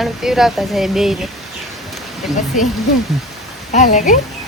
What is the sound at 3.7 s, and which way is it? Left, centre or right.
Speech, left.